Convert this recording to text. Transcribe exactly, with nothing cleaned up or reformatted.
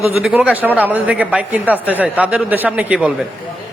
তো যদি কোনো কাস্টমার আমাদের থেকে বাইক কিনতে আসতে চায়, তাদের উদ্দেশ্যে আপনি কি বলবেন?